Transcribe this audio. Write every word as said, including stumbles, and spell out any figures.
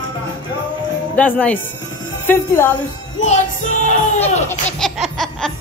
That's nice. Fifty dollars. What's up?